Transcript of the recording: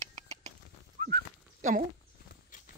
Andiamo.